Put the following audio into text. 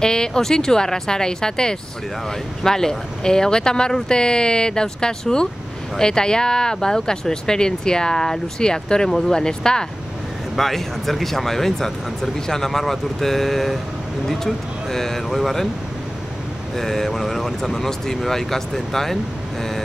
Osintxuarra zara izatez? Hori da, bai. Bale, 30 urte dauzkazu, Bai. Eta ja badaukazu esperientzia luzia aktore moduan, ezta? Bai, antzerkixan bai behintzat. Antzerkixan 10 bat urte inditxut, Elgoibarren. Bueno, gero egon nintzen Donostin be bai ikasten taen.